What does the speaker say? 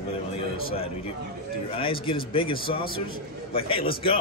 Over there on the other side. Do your eyes get as big as saucers? Like, hey, let's go.